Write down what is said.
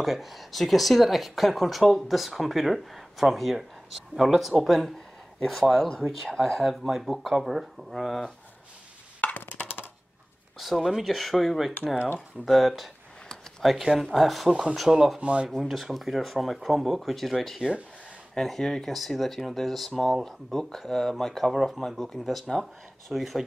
Okay, so you can see that I can control this computer from here. Now let's open a file which I have my book cover. So let me just show you right now that I have full control of my Windows computer from my Chromebook, which is right here. And here you can see that, you know, there's a small book, my cover of my book, InvestNow. So if I